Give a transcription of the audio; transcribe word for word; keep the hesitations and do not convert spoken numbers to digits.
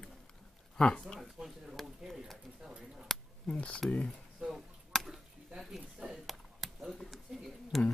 Huh. It's not. It's going to their old carrier. I can tell right now. Let's see. So, that being said, I looked at the ticket. Hmm.